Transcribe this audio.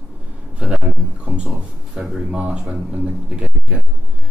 for them come sort of February, March, when the games get